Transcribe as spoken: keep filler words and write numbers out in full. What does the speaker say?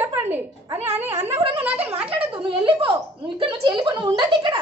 చెప్పండి అని అని అన్న కూడా నువ్వు నాతో మాట్లాడద్దు, నువ్వు వెళ్ళిపో, నువ్వు ఇక్కడ నుంచి వెళ్ళిపో, నువ్వు ఉండద్దు ఇక్కడ.